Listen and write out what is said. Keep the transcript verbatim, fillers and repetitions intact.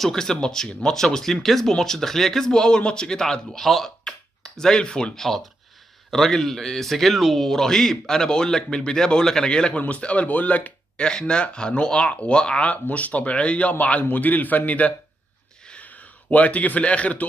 وكسب ماتشين، ماتش أبو سليم كسبه وماتش الداخلية كسبه، وأول ماتش جه تعادلوا. حاضر زي الفل، حاضر. الراجل سجله رهيب. أنا بقول لك من البداية، بقول لك أنا جاي لك من المستقبل، بقول لك إحنا هنقع وقعه مش طبيعية مع المدير الفني ده، وهتيجي في الآخر.